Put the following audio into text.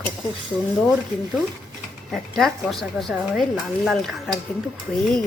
খুব সুন্দর কিন্তু একটা কষা কষা হয়ে লাল লাল কালার কিন্তু হয়েই।